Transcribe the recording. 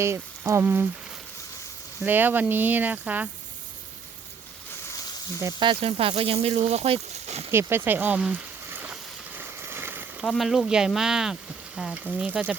อ่อม แล้ววันนี้นะคะ แต่ป้าสวนผักก็ยังไม่รู้ว่าค่อยเก็บไปใส่อ่อม เพราะมันลูกใหญ่มากค่ะ ตรงนี้ก็จะ